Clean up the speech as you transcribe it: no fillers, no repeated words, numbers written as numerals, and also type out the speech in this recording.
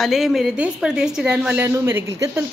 والے، میرے دیس پردیس چ رہن والیاں نوں، میرے گلگت۔